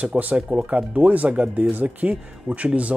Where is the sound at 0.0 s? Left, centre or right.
Right.